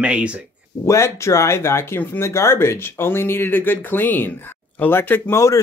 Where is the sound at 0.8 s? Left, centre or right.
Left.